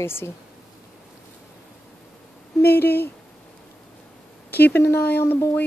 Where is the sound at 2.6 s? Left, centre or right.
Left.